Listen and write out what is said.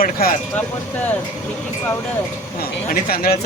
खार. पापड, baking powder. आणि तांदळाचं.